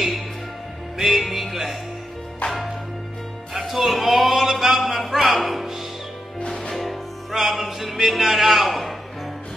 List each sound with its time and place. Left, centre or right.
0.9 s music: centre
3.5 s a sound: centre
6.4 s music: left
6.7 s music: centre